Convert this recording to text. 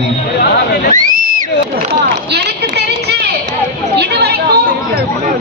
எனக்கு தெரிஞ்சு இதுவரைக்கும்.